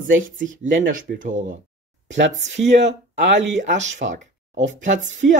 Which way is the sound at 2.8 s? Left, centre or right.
Right.